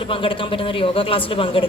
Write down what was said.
പങ്കെടുക്കാൻ പറ്റുന്ന ഒരു യോഗ ക്ലാസ്സിൽ പങ്കെടുക്കുക.